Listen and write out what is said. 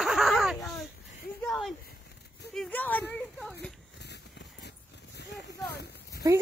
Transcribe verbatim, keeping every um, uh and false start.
He's going. He's going. He's going. Where's he going? Where you